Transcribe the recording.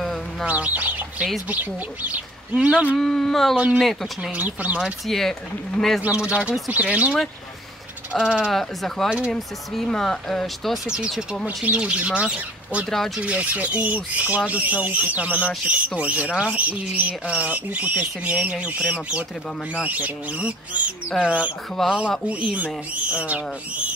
Na Facebooku na malo netočne informacije, ne znam odakle su krenule. Zahvaljujem se svima. Što se tiče pomoći ljudima, odrađuje se u skladu sa uputama našeg stožera i upute se mijenjaju prema potrebama na terenu. Hvala u ime.